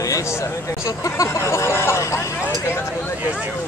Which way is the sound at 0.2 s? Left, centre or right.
Left.